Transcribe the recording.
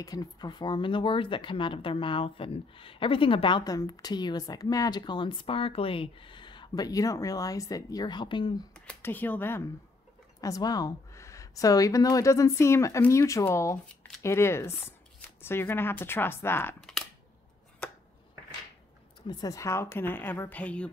Can perform and the words that come out of their mouth and everything about them to you is like magical and sparkly, but you don't realize that you're helping to heal them as well. So even though it doesn't seem mutual, it is. So you're going to have to trust that. It says, how can I ever pay you